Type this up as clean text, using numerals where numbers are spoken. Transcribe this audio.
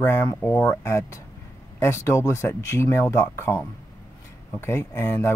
or at sdoblas@gmail.com. Okay, and I